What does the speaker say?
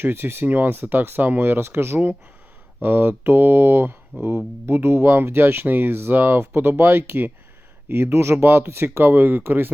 Ці всі нюанси так само я розкажу. То буду вам вдячний за вподобайки і дуже багато цікавої корисної.